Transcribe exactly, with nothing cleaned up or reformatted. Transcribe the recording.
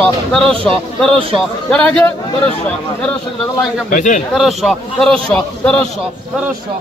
তেরোশো তেরোশো এর আগে তেরোশো তেরোশো তেরোশো তেরোশো তেরোশো তেরোশো।